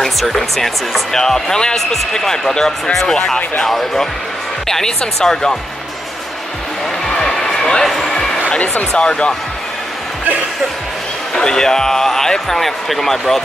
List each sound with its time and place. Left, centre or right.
0.3 s speech: centre
7.3 s a sound: centre
8.4 s speech: left
11.3 s speech: centre